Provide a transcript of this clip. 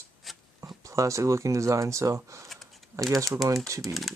plastic looking design, so I guess we're going to be